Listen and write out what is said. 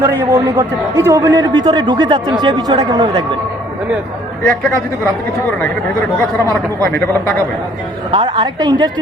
ধরে অভিনয় করছেন, এই যে অভিনয়ের ভিতরে ঢুকে যাচ্ছেন, সে বিষয়টা কেমন ভাবে দেখবেন? এই একটা কাজই তো করে, আর তো কিছু করে না, কিন্তু ভেতরে ঢোকা ছাড়া আমার কোনো উপায় নেই। এটা বললাম টাকা পাই। আর আরেকটা ইন্ডাস্ট্রি।